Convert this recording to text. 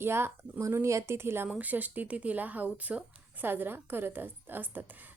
म्हणून या तिथीला मग षष्ठी तिथीला हा उत्सव साजरा करत असतात.